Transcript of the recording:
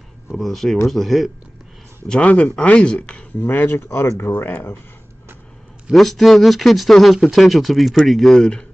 I'm about to see, where's the hit? Jonathan Isaac, Magic autograph. This kid still has potential to be pretty good.